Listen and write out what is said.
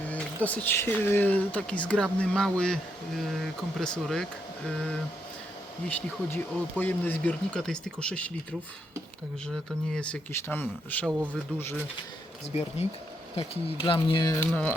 Dosyć taki zgrabny, mały kompresorek. Jeśli chodzi o pojemność zbiornika, to jest tylko 6 litrów, także to nie jest jakiś tam szałowy, duży zbiornik. Taki dla mnie no,